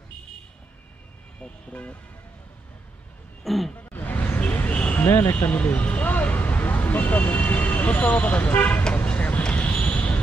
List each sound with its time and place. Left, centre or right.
1.4 s speech: left
3.4 s a sound: centre
3.9 s vehicle: left
5.0 s speech: left
5.5 s vehicle: left
9.8 s basketball bounce: left